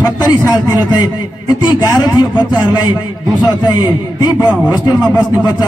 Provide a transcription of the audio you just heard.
70 सालतिर चाहिँ यति गाह्रो थियो बच्चाहरूलाई, दिउँसो चाहिँ त्यही होस्टेलमा बस्ने बच्चा।